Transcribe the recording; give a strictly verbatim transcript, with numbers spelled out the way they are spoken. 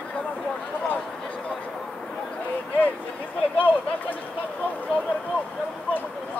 Come on, come on. Hey, hey, if he's gonna go, if that's like his top go, we all gotta go. We gotta move up with him.